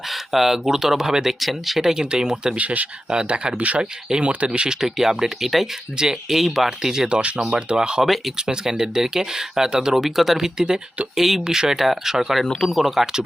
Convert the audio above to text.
গুরুতরভাবে দেখছেন, সেটাই কিন্তু এই মুহূর্তের বিশেষ দেখার বিষয়। এই মুহূর্তের বিশিষ্ট একটি আপডেট এটাই যে এই বাড়তি যে 10 নম্বর দেওয়া হবে এক্সপিরিয়েন্স ক্যান্ডিডেটদেরকে তাদের অভিজ্ঞতার ভিত্তিতে, তো এই বিষয়টা সরকারের নতুন কোনো কারচুপি।